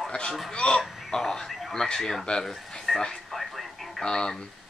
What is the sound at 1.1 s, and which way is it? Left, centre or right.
Speech, centre.